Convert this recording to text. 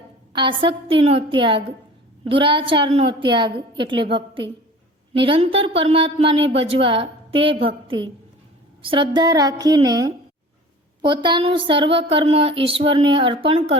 આસક્તિનો ત્યાગ, દુરાચારનો ત્યાગ એટલે ભક્તિ. નિરંતર પરમાત્માને ભજવા તે ભક્તિ. શ્રદ્ધા રાખીને પોતાનું સર્વકર્મ ઈશ્વરને અર્પણ.